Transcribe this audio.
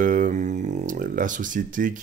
La société.